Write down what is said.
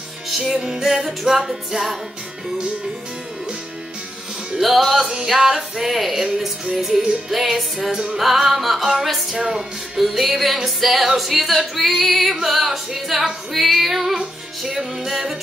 She'll never drop it down. Ooh. Lost and got a fair in this crazy place. As a mama always tell, believe in yourself. She's a dreamer, she's a queen. She'll never.